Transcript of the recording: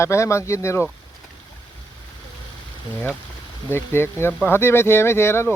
ไปให้มันกินดิลูก นี่ครับ เด็กๆเนี่ยเขาที่ไม่เทไม่เทแล้วลูก